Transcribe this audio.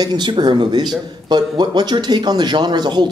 Making superhero movies. Sure. But what's your take on the genre as a whole?